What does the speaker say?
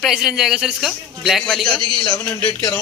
Price range आएगा sir इसका black वाली का? 1100 के।